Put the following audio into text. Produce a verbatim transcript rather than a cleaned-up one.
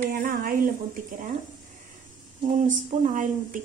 தேவையான ஆயிலை ஊற்றிக்கிறேன். மூணு ஸ்பூன் ஆயில் ஊற்றி.